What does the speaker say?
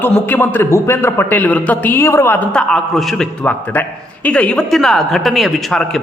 ಮುಖ್ಯಮಂತ್ರಿ ಭೂಪೇಂದ್ರ ಪಟೇಲ್ ವಿರುದ್ಧ ತೀವ್ರವಾದಂತಹ ಆಕ್ರೋಶ ವ್ಯಕ್ತವಾಗ್ತಿದೆ. ಈಗ ಇವತ್ತಿನ ಘಟನೆಯ ವಿಚಾರಕ್ಕೆ.